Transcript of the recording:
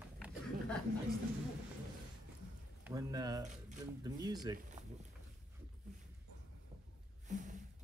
When the music.